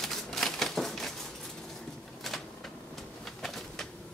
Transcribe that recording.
(no speech)